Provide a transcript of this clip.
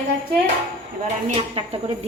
গেছে, এবার আমি একটা একটা করে।